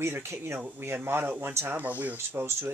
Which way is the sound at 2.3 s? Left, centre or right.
Right.